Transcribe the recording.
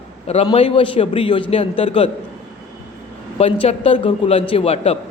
रमाई व शबरी योजनेअंतर्गत 75 घरकुलांचे वाटप.